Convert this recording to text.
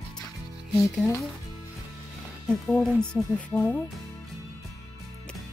Here we go. The gold and silver foil.